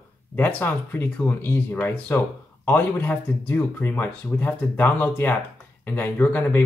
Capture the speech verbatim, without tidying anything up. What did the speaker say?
That sounds pretty cool and easy, right? So all you would have to do pretty much, you would have to download the app, and then you're gonna be